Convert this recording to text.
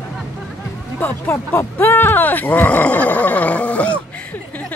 Pa, pa, pa, pa.